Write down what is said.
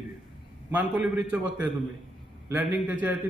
मानकोली ब्रिजचं बघताय तुम्ही, लँडिंग त्याची आहे ती.